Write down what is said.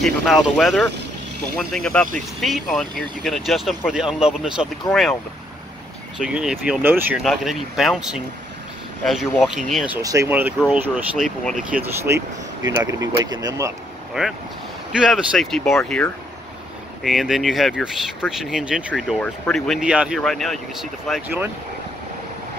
Keep them out of the weather. But one thing about these feet on here, you can adjust them for the unlevelness of the ground. So if you'll notice, you're not going to be bouncing as you're walking in. So say one of the girls are asleep or one of the kids asleep, you're not going to be waking them up. All right. Do have a safety bar here. And then you have your friction hinge entry door. It's pretty windy out here right now. You can see the flags going.